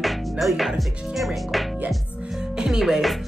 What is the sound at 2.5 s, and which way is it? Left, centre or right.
Speech, centre.